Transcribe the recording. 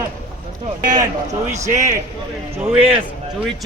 24 1, 24, 24.